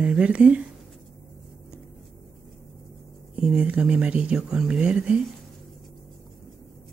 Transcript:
El verde y mezclo mi amarillo con mi verde.